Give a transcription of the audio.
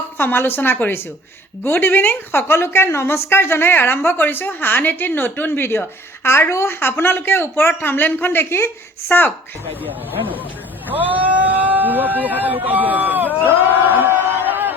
সমালোচনা কৰিছোঁ। Good evening, সকলোকে নমস্কাৰ জনাই আৰম্ভ কৰিছোঁ আন এটি নতুন ভিডিঅ'। আৰু আপোনালোকে ওপৰত থামলেনখন দেখি চাওক। শিকাই দিয়া হয়, হয় নহয়? পূৰ্বপুৰুষসকল শিকাই দিয়া হৈছে।